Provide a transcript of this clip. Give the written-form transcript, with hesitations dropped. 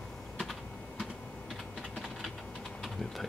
I'm going to take